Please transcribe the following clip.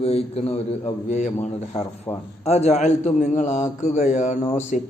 ഉപയോഗിക്കുന്ന ഒരു അവ്യയമാണ്, ഒരു ഹർഫാണ്. ആ ജഅൽത്തും നിങ്ങൾ ആക്കുകയാണോ.